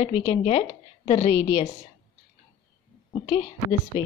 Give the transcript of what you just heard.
We can get the radius. Okay, this way.